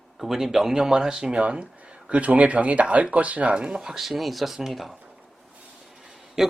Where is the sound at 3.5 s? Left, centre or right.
Right.